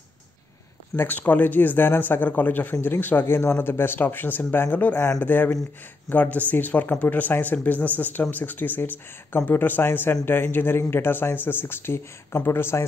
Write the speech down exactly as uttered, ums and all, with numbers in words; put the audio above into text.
Next college is Dayananda Sagar College of Engineering. So again, one of the best options in Bangalore, and they have been got the seats for computer science and business systems sixty seats, computer science and uh, engineering data sciences sixty, computer science.